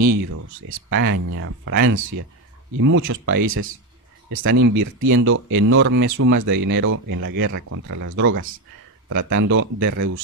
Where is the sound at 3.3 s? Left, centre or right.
Right.